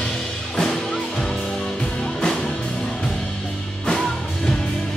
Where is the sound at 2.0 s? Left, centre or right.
Left.